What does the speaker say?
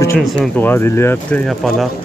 Uchinchisini tug'adi deyilyapti, yapaloq.